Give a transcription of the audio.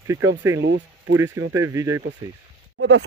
Ficamos sem luz, por isso que não teve vídeo aí pra vocês. Uma das